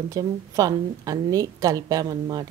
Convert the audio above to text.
కొంచెం ఫన్ అన్నీ కలిపామన్నమాట.